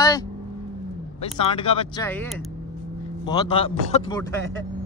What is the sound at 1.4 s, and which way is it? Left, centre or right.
Speech, centre.